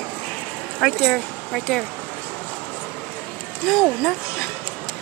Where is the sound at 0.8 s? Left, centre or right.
Centre.